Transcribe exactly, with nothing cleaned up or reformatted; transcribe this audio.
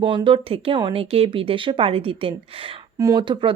বন্দর থেকে অনেকে বিদেশে পাড়ি দিতেন। মধ্যপ্রদেশ।